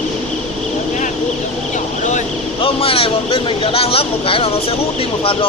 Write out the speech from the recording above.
Cái hạt bụi nó cũng nhỏ thôi. Hôm mai này bọn bên mình đang lắp một cái là nó sẽ hút đi một phần rồi.